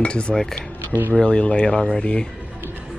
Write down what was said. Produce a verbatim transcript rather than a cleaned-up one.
It is like really late already.